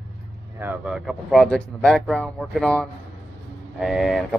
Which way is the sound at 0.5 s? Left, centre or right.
Centre.